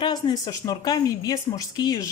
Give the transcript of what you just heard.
Разные, со шнурками, без, мужские,